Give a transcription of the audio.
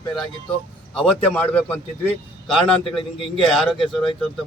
ಆಗಿತ್ತು, ಅವತ್ತೇ ಮಾಡಬೇಕು ಅಂತಿದ್ವಿ. ಕಾರಣಾಂತರಗಳು ಹಿಂಗೆ ಹಿಂಗೆ ಆರೋಗ್ಯ ಸರೋಯ್ತು ಅಂತ.